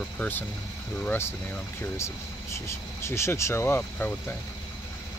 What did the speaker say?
Person who arrested me, I'm curious if she should show up, I would think.